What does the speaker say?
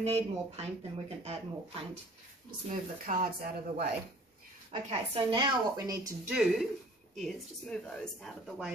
Need more paint, then we can add more paint. Just move the cards out of the way. Okay, so now what we need to do is just move those out of the way.